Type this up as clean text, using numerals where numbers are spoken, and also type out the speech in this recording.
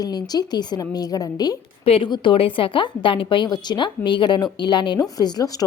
నుంచి తీసిన మీగడండి. పెరుగు తోడేశాక దానిపై వచ్చిన మీగడను ఇలా నేను ఫ్రిడ్జ్లో స్టోర్.